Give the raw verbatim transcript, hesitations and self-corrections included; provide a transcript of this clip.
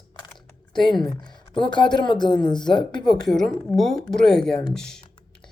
Değil mi? Bunu kaydırmadığınızda bir bakıyorum, bu buraya gelmiş.